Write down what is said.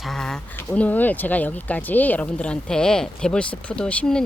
자, 오늘 제가 여기까지 여러분들한테 데블스 푸드 심는